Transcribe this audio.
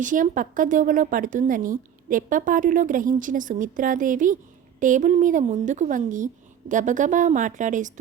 విషయం పక్కదోవలో పడుతుందని రెప్పపాటులో గ్రహించిన సుమిత్రాదేవి టేబుల్ మీద ముందుకు వంగి గబగబా మాట్లాడేస్తూ.